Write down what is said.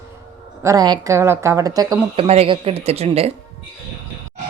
റാക്കുകളൊക്കെ അവിടുത്തെ മുട്ടുമരകൊക്കെ എടുത്തിട്ടുണ്ട്.